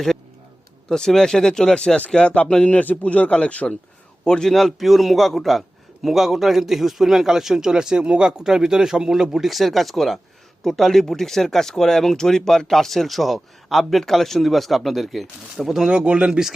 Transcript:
তো সিমাইয়ের সাথে চলে আসছে আজকে। তো আপনার জন্য আসছে পুজোর collection, original pure মুগাকুটা। মুগাকুটার কিন্তু হিউজ পরিমাণ কালেকশন চলে আসছে। মুগাকুটার ভিতরে সম্পূর্ণ বুটিক্সের কাজ করা, টোটালি বুটিক্সের কাজ করা এবং জরিপার টার্সেল সহ আপডেট কালেকশন দিব আজকে আপনাদেরকে। তো প্রথমে দেবো গোল্ডেন।